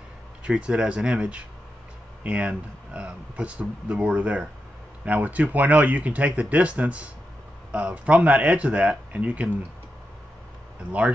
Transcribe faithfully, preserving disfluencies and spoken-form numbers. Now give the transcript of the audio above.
It treats it as an image and uh, puts the, the border there. Now with two point oh, you can take the distance uh, from that edge of that and you can enlarge.